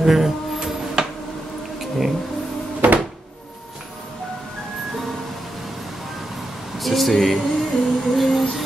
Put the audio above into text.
Okay. This is the